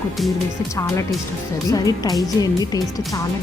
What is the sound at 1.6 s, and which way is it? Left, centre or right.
Speech, left.